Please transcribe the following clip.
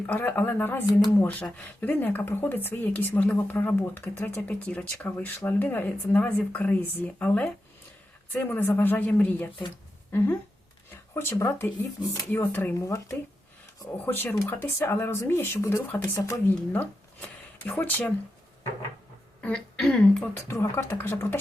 Але наразі не може. Людина, яка проходить свої якісь, можливо, проработки. Третя п'ятірочка вийшла. Людина це наразі в кризі, але це йому не заважає мріяти. Угу. Хоче брати і отримувати, хоче рухатися, але розуміє, що буде рухатися повільно. І хоче. От друга карта каже про те,